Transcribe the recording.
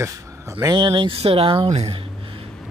If a man ain't sit down and